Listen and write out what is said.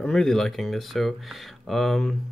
I'm really liking this. So.